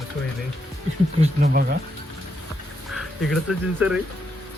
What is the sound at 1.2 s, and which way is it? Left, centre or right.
Speech, right.